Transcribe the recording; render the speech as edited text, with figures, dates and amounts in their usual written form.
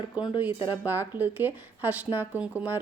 ಮಾಡಿಕೊಂಡು ಈ ಥರ ಬಾಗಿಲಿಗೆ ಅರ್ಶಿನ ಕುಂಕುಮ.